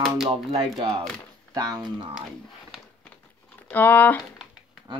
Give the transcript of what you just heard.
Sound of Lego. Sound night. Ah. And